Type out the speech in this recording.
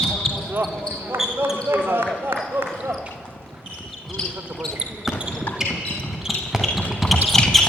Dobrze, dobrze, dobrze, dobrze, brawo.